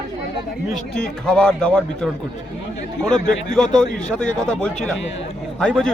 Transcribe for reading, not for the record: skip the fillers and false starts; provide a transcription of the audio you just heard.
মিষ্টি খাবার দাবার বিতরণ করছি। কোনো ব্যক্তিগত ঈর্ষা থেকে কথা বলছি না, আমি বলছি।